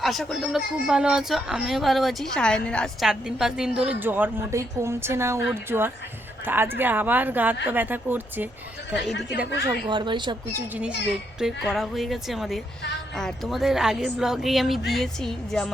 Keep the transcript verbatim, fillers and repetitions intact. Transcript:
আশা করি তোমরা খুব ভালো আছো, আমিও ভালো আছি। সায়নের আজ চার দিন পাঁচ দিন ধরে জ্বর মোটেই কমছে না ওর জ্বর, তা আজকে আবার গা হাত পা ব্যথা করছে। তা এদিকে দেখো সব ঘর বাড়ি সব কিছু জিনিস বের টের করা হয়ে গেছে আমাদের। আর তোমাদের আগের ব্লগেই আমি দিয়েছি যে আমার।